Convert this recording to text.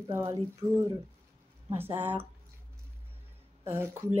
Bawa libur masak gulai.